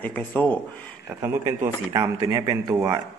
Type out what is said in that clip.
Espresso แต่สมมติเป็นตัวสีดำตัวนี้เป็นตัว